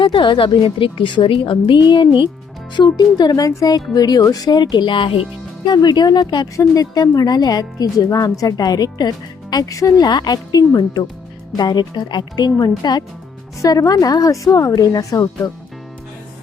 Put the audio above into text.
अशातच अभिनेत्री किशोरी अंबी यांनी शूटिंग दरम्यानचा एक व्हिडिओ शेअर केला आहे. या व्हिडिओला कॅप्शन देत त्या म्हणाल्यात की जेव्हा आमचा डायरेक्टर ॲक्शनला ॲक्टिंग म्हणतो, डायरेक्टर ॲक्टिंग म्हणतात, सर्वांना हसू आवरेनासं होतं.